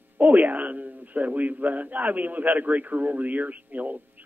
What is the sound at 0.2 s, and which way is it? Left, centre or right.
Speech, right.